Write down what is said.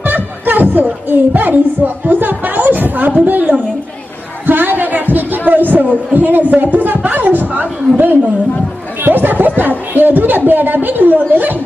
পাক্কা চোর, এবারই যত যা পামু সব উড়াইলাম। হ্যাঁ বেটা, ঠিকই কইছো, এখানে যত যা পামু সব উড়াইলাম। পোষা পোষা, এ দুইটা বেড়া বেড়ি মরলে না।